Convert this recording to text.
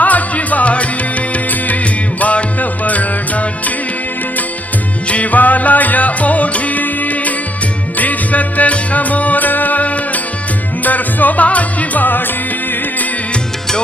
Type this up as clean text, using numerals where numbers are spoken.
वाडी, वाट वळणाची, जीवाला या ओढी, दिसते समोर नरसोबाची वाडी.